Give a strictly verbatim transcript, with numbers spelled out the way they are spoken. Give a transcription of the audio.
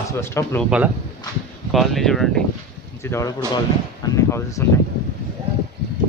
Bus stop లోపల colony చూడండి, మంచి డెవలప్డ్ కాలనీ, అన్ని హౌసెస్ ఉన్నాయి.